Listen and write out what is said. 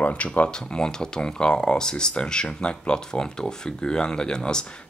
Parancsokat mondhatunk a asszisztensünknek platformtól függően, legyen az.